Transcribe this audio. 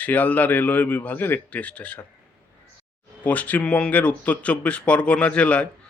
Sealdah railway বিভাগের একটি station. পশ্চিমবঙ্গের উত্তর 24 পরগনা জেলায়।